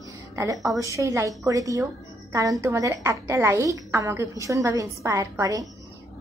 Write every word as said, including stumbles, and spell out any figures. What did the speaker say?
তাহলে অবশ্যই লাইক করে দিও, কারণ তোমাদের একটা লাইক আমাকে ভীষণভাবে ইন্সপায়ার করে।